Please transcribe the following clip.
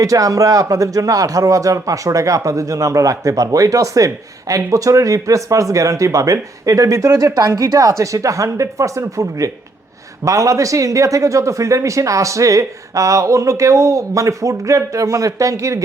এটা আমরা আপনাদের জন্য 18,500 টাকা আপনাদের জন্য আমরা রাখতে পারবো। এটাও সেম 1 বছরের replace parts guarantee পাবেন। এটার ভিতরে যে টাঙ্কিটা আছে সেটা 100% ফুড গ্রেড। বাংলাদেশে ইন্ডিয়া থেকে যত ফিল্টার মেশিন আসে, অন্য কেউ মানে ফুড গ্রেড মানে ট্যাঙ্কির।